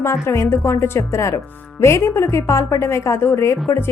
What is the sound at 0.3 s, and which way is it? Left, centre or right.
Speech, left.